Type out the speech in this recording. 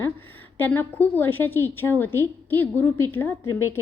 त्यांना खूप वर्षाची इच्छा होती की गुरुपीठला.